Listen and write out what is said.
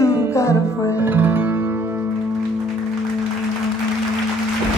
Got a friend.